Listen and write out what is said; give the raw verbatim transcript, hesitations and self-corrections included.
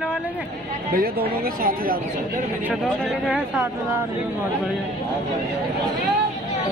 वाले के भैया दोनों के सात हजार रुपये। अच्छा, दोनों के जो है सात हजार रुपये, बहुत बढ़िया।